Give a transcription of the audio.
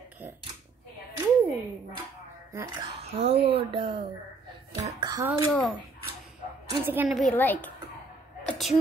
Okay. Ooh, that color though. That color. It's gonna be like a 2.